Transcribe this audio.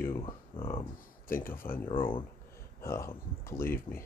You think of on your own. Believe me.